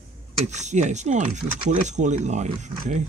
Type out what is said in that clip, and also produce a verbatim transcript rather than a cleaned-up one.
It's, yeah, it's live. Let's call, let's call it live, okay?